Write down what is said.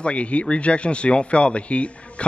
Like a heat rejection, so you won't feel all the heat.